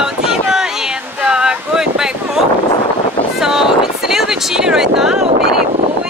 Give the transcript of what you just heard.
Dinner and going back home. So it's a little bit chilly right now, very cold.